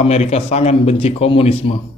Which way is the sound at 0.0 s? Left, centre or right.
Left.